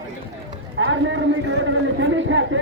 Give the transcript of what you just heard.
600 metre ಓಟದಲ್ಲಿ ಸಮೀಕ್ಷಾ.